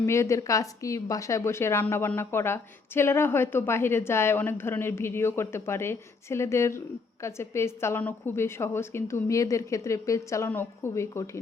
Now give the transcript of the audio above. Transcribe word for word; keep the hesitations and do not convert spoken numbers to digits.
মেয়েদের কাজ কি বাসায় বসে রান্নাবান্না করা। ছেলেরা হয়তো বাইরে যায়, অনেক ধরনের ভিডিও করতে পারে, ছেলেদের কাছে পেজ চালানো খুবই সহজ, কিন্তু মেয়েদের ক্ষেত্রে পেজ চালানো খুবই কঠিন।